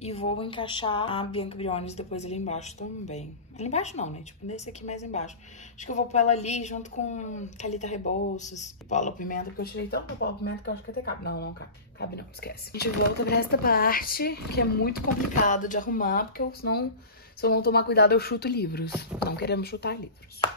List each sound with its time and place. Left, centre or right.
0.0 s speech: centre